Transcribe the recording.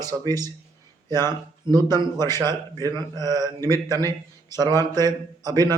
26 या नूतन वर्षा निमित्ताने सर्वांचे अभिनंदन.